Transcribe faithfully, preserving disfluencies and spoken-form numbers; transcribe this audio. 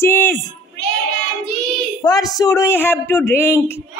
Cheese. Bread and cheese. What should we have to drink?